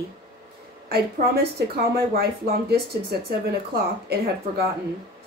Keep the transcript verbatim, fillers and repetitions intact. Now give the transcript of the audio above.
I'd promised to call my wife long distance at seven o'clock and had forgotten.